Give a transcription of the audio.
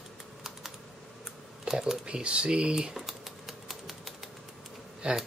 Tablet PC.